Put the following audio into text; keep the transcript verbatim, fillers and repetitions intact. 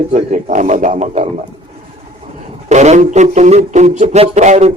ते काम धाम करणार, परंतु तुम्ही तुमची फर्स्ट प्रायोरिटी.